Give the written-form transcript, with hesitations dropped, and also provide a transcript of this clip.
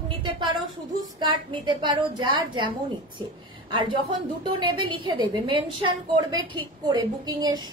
নিতে পারো, শুধু স্কার্ট নিতে পারো, যার যেমন ইচ্ছে। আর যখন দুটো নেবে লিখে দেবে, মেনশন করবে ঠিক করে বুকিং এর।